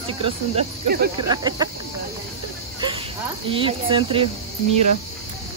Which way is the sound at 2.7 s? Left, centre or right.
Centre.